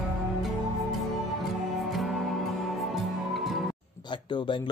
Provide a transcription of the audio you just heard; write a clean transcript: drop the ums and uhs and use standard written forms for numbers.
Back to Bengaluru.